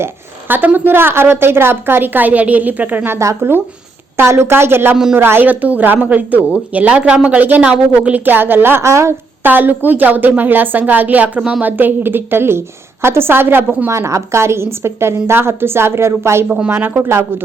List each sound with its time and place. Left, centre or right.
0.0 s a woman's voice: right
3.2 s a woman's voice: right
9.4 s a woman's voice: right
13.9 s a woman's voice: right
16.5 s speech: centre
17.0 s a woman's voice: right